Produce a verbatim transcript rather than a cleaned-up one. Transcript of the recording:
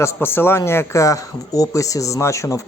Посилання, яке в описі зазначено в.